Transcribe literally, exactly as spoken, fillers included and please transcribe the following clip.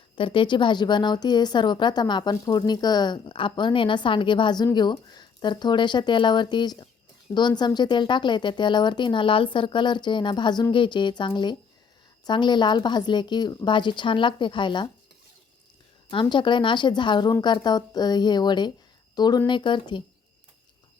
तर त्याची भाजी बनवते. सर्वप्रथम आपण फोडणी क आपण आहे ना सांडगे भाजून घेऊ. तर थोड्याशा तेलावरती दोन चमचे तेल टाकले, त्या तेलावरती ना लालसर कलरचे ना भाजून घ्यायचे चांगले चांगले लाल भाजले की भाजी छान लागते खायला. आमच्याकडे ना असे झारून करतात हे वडे, तोडून नाही करते.